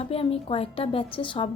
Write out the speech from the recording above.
তবে আমি কয়েকটা ব্যাচে সব।